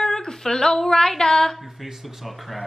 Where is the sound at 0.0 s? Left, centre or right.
Centre.